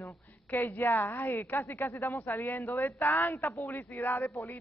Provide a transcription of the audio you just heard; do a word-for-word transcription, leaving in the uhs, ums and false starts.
Que ya, ay, casi, casi estamos saliendo de tanta publicidad de política.